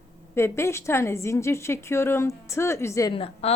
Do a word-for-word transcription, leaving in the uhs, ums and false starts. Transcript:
Ve beş tane zincir çekiyorum. Tığ üzerine.